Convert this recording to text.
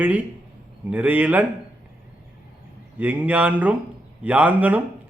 நிறையிலன் எஞ்ஞான்றும் யாங்கனும்.